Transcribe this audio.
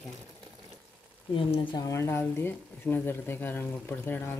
ये हमने चावल डाल दिए, इसमें जर्दे का रंग ऊपर से डाल।